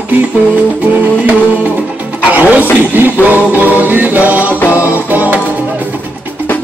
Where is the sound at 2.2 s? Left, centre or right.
Right.